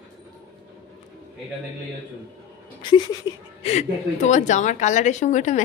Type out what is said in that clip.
এটা দেখলেই হচ্ছে। তোমার জামার কালারের সঙ্গে ওটা।